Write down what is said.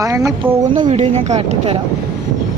വാഹനങ്ങൾ പോകുന്ന വീഡിയോ ഞാൻ കാട്ടിത്തരാം.